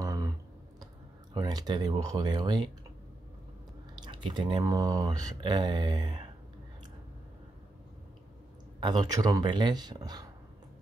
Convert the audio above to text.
Con este dibujo de hoy. Aquí tenemos a dos churumbeles.